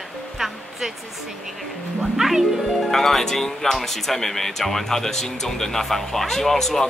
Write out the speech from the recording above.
当最支持你那个人，我爱你。刚刚已经让洗菜妹妹讲完她的心中的那番话，希望书豪。